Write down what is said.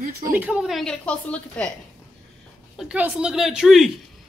Let me come over there and get a closer look at that. Look closer look at that tree.